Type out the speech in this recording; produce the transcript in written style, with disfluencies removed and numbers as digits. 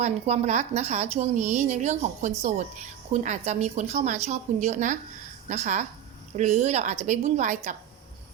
วนความรักนะคะ ช่วงนี้ในเรื่องของคนโสด คุณอาจจะมีคนเข้ามาชอบคุณเยอะนะ คะ หรือเราอาจจะไปวุ่นวายกับ